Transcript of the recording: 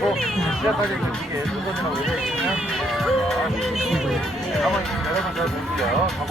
시작하실 때 두 개 두 번이라고 해주시면 가만히 내려서 볼게요.